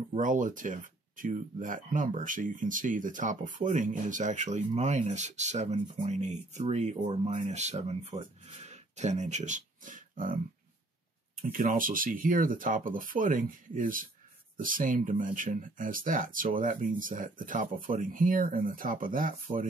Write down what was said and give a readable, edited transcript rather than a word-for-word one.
Relative to that number. So you can see the top of footing is actually minus 7.83 or minus 7 foot 10 inches. You can also see here the top of the footing is the same dimension as that. So that means that the top of footing here and the top of that footing.